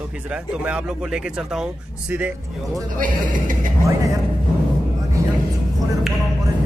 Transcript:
खींच रहा है, तो मैं आप लोग को लेके चलता हूँ सीधे।